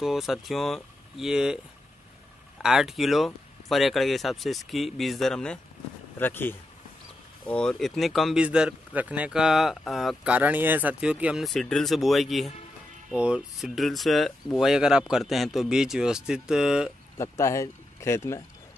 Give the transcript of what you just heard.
तो साथियों ये 8 किलो पर एकड़ के हिसाब से इसकी बीज दर हमने रखी है। और इतनी कम बीज दर रखने का कारण ये है साथियों कि हमने सीड ड्रिल से बुआई की है और सीड ड्रिल से बुआई अगर आप करते हैं तो बीज व्यवस्थित लगता है खेत में।